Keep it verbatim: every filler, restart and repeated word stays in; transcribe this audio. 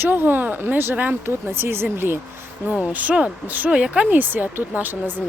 Чого ми живемо тут, на цій землі? Ну, що, що, яка місія тут наша на землі?